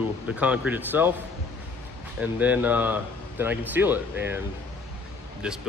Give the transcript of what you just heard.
The concrete itself, and then I can seal it, and this